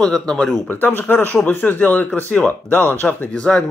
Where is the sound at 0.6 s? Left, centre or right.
Left.